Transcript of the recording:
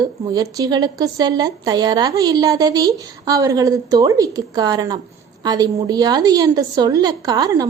முயற்சிகளுக்கு செல்ல தயாராக இல்லாததே அவர்களது தோல்விக்கு காரணம். அதை முடியாது என்று சொல்ல காரணம்.